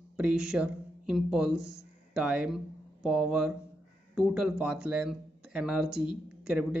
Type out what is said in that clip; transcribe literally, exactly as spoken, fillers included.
Pressure, impulse, time, power, total path length, energy, gravitation.